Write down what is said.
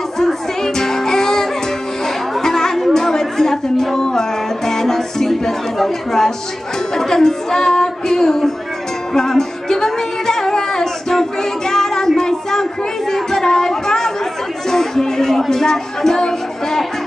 Sensation. And I know it's nothing more than a stupid little crush, but it doesn't stop you from giving me that rush. Don't freak out, I might sound crazy, but I promise it's okay, 'cause I know that.